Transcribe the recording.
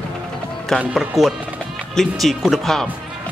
ການປະກວດລິນຈີຄຸນນະພາບ.